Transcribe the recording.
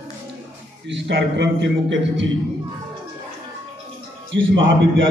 इस कार्यक्रम के मुख्य अतिथि जिस महाविद्यालय।